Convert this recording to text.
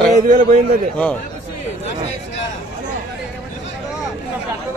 5,000 పోయింది అది.